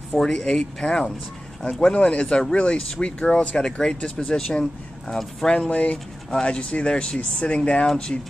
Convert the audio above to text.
48 pounds. Gwendolynn is a really sweet girl. She's got a great disposition, friendly. As you see there, she's sitting down. She